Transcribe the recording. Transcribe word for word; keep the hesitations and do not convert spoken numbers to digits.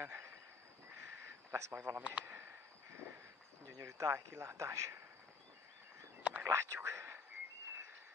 Lesz majd valami gyönyörű tájkilátás. Meglátjuk.